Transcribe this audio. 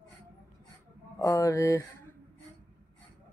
और।